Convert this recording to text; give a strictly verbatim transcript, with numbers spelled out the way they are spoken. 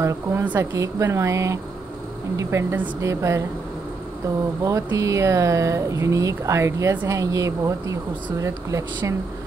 और कौन सा केक बनवाएं इंडिपेंडेंस डे पर। तो बहुत ही यूनिक आइडियाज़ हैं ये, बहुत ही खूबसूरत कलेक्शन।